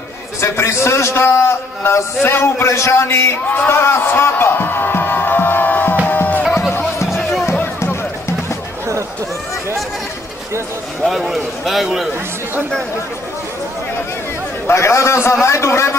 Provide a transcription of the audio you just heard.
Се присъжда на село Брежани, Стара сватба. Най-големи. Награда за най-добре.